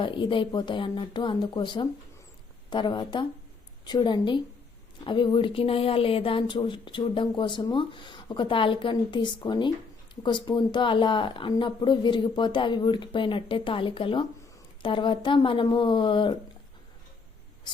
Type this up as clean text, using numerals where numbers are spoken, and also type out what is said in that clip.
ఇదైపోతాయి అన్నట్టు. అందుకోసం తర్వాత చూడండి, అవి ఉడికినాయా లేదా అని చూడడం కోసము ఒక తాలికను తీసుకొని ఒక స్పూన్తో అలా అన్నప్పుడు విరిగిపోతే అవి ఉడికిపోయినట్టే తాలికలు. తర్వాత మనము.